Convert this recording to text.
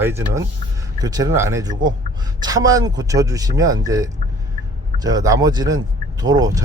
YG는 교체는 안 해주고 차만 고쳐주시면 이제 저 나머지는 도로.